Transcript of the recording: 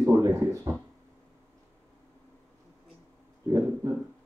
All like this. Do you get it? Yeah.